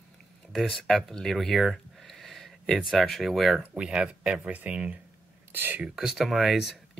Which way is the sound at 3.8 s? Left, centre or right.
Centre.